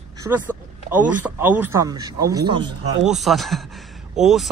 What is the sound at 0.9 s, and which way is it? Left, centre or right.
Speech, centre.